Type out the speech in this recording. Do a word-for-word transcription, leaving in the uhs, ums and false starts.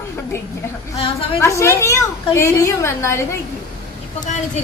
ആ സമയത്ത് പക്ഷെ എരിയും എരിയും, എന്നാലും കഴിക്കും. ഇപ്പൊ കാണിച്ചു.